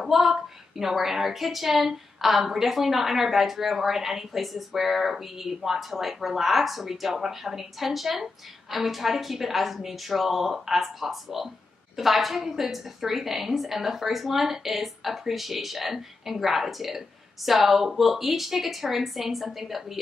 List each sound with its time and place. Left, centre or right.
0.0 s a woman's voice: centre